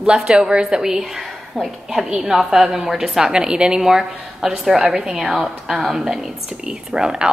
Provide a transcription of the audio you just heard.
leftovers that we like have eaten off of and we're just not gonna eat anymore. I'll just throw everything out that needs to be thrown out.